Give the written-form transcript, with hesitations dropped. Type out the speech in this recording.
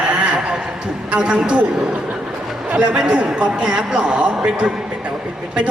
เขาเอาทั้งถุง เอาทั้งถุง แล้วเป็นถุงก๊อบแก๊บเหรอ เป็นถุงเป็นแต่ว่าเป็น เป็น